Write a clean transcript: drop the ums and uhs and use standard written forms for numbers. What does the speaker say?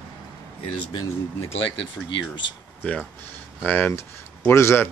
It has been neglected for years. Yeah. And what does that